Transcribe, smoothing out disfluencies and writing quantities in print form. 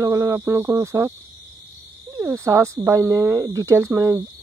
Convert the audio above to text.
লগে লগে আপোনালোকৰ ওচৰত চাৰ্চ বাই নেম ডিটেইলছ, মানে।